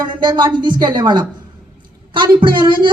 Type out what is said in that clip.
ఉండే వాటిని తీసుకెళ్లే వాళ్ళం. కానీ ఇప్పుడు మనం ఏం